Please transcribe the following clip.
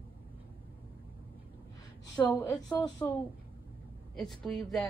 So it's believed that